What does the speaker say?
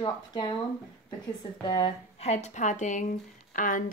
Drop down because of the head padding, and